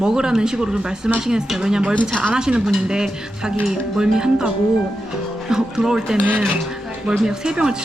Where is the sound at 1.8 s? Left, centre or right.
Right.